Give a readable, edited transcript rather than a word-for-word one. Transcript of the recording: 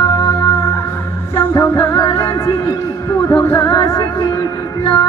相同的年纪，不同的心灵，让。